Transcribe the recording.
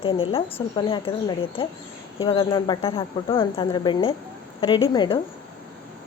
ಏನಿಲ್ಲ, ಸ್ವಲ್ಪನೇ ಹಾಕಿದ್ರೆ ನಡೆಯುತ್ತೆ. ಇವಾಗ ನಾನು ಬಟರ್ ಹಾಕ್ಬಿಟ್ಟು, ಅಂತಂದರೆ ಬೆಣ್ಣೆ ರೆಡಿಮೇಡು.